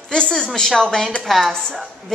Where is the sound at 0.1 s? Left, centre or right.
Centre.